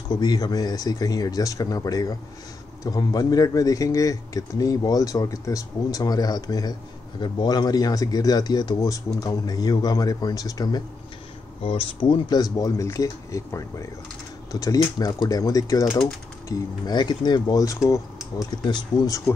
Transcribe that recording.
को भी हमें ऐसे ही कहीं एडजस्ट करना पड़ेगा। तो हम 1 मिनट में देखेंगे कितनी बॉल्स और कितने स्पून्स हमारे हाथ में है। अगर बॉल हमारी यहाँ से गिर जाती है तो वो स्पून काउंट नहीं होगा हमारे पॉइंट सिस्टम में, और spoon plus ball मिलके एक पॉइंट बनेगा। तो चलिए मैं आपको डेमो देख के बताता हूँ कि मैं कितने बॉल्स को और कितने स्पून्स को।